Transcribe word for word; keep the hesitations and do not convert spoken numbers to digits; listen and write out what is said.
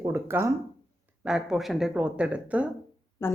കൊടുക്കാം. Back പോർഷന്റെ cloth എടുത്ത്.